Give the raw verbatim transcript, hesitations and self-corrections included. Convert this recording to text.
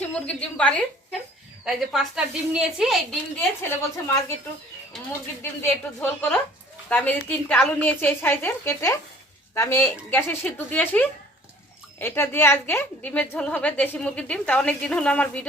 মুরগির ডিম বাড়ির, তাই যে পাঁচটা ডিম নিয়েছি। এই ডিম দিয়ে ছেলে বলছে মা আজকে একটু মুরগির ডিম দিয়ে একটু ঝোল করো। তা আমি তিনটে আলু নিয়েছি এই সাইজের কেটে, তা আমি গ্যাসে সিদ্ধ দিয়েছি। এটা দিয়ে আজকে ডিমের ঝোল হবে, দেশি মুরগির ডিম। তা অনেক দিন হলো আমার ভিডিও।